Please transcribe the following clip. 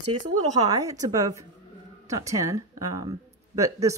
See, it's a little high. It's above, it's not 10, but this